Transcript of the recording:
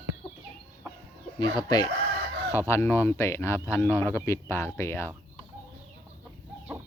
นี่เขาเตะ เขาพันนวมเตะนะครับ พันนวมแล้วก็ปิดปากเตะเอา